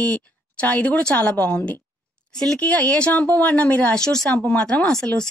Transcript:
ఇది కూడా చాలా బాగుంది. సిల్కీగా ఏ షాంపూ వాడినా మీరు అష్యూర్ షాంపూ మాత్రం అసలు.